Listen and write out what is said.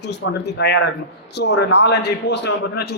Choose பண்ணுறதுக்கு தயாராக இருக்கணும். ஸோ ஒரு நாலஞ்சு போஸ்ட்டை வந்து பார்த்தீங்கன்னா சூஸ்.